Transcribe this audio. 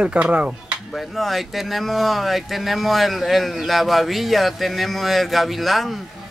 El carrao. Bueno, ahí tenemos la babilla, tenemos el gavilán.